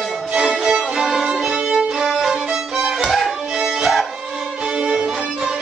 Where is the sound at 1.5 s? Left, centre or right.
Centre.